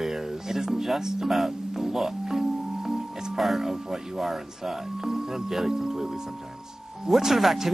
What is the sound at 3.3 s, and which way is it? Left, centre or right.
Speech, centre.